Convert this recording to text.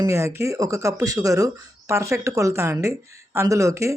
సేమియాకి ఒక cup sugar perfect కొలత అండి. అందులోకి.